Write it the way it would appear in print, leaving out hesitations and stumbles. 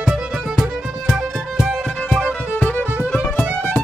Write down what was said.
(no speech)